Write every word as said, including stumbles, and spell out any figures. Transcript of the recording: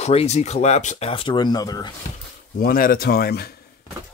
Crazy collapse after another, one at a time.